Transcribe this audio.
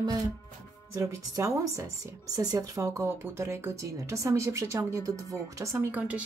Zrobić całą sesję. Sesja trwa około 1,5 godziny. Czasami się przeciągnie do 2, czasami kończy się.